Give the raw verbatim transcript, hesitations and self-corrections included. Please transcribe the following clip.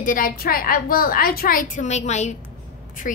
Did I try? I well, I tried to make my tree.